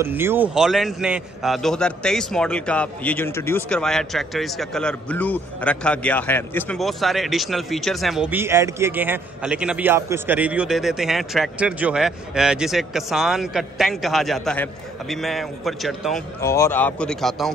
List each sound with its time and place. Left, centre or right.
0.0 s a man's voice: centre